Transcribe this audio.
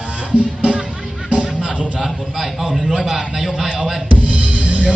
น่าสงสารคนใบ้ เอา 100 บาท นายกให้ เอาไป